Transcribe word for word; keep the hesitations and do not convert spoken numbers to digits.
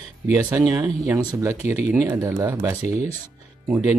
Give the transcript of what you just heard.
Biasanya yang sebelah kiri ini adalah basis, kemudian.